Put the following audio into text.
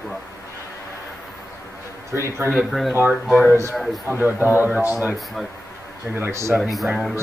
3D printed part there is under $1. It's like maybe like 70 grams.